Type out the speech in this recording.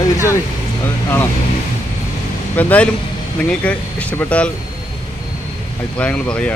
തിരിച്ചറി ആണോ? അപ്പോൾ എന്തായാലും നിങ്ങൾക്ക് ഇഷ്ടപ്പെട്ടാൽ അഭിപ്രായങ്ങൾ പറയുക.